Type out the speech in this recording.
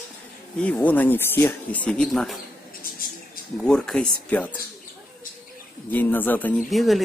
И вон они все, если видно, горкой спят. День назад они бегали.